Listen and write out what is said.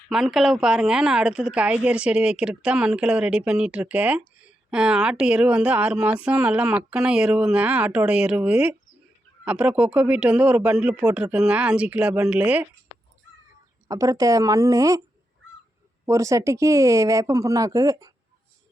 மண்கலவை பாருங்கள். நான் அடுத்தது காய்கறி செடி வைக்கிறதுக்கு தான் மண்கலவை ரெடி பண்ணிகிட்ருக்கேன். ஆட்டு எருவு வந்து 6 மாதம் நல்லா மக்கின எருவுங்க, ஆட்டோட எருவு. அப்புறம் கொக்கோபீட் வந்து ஒரு பண்டில் போட்டிருக்குங்க, 5 கிலோ பண்டிலு. அப்புறம் மண் ஒரு சட்டிக்கு வேப்பம் புண்ணாக்கு.